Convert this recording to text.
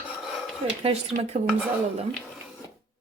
Şöyle karıştırma kabımızı alalım.